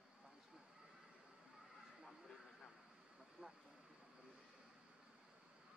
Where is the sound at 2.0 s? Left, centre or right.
Centre.